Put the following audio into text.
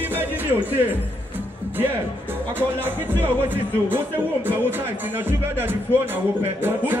Imagine you say, yeah. Akɔla ketewa a wɔsi so, wo sɛ wo mpɛ wo size na sugar daddy foɔ na wopɛ.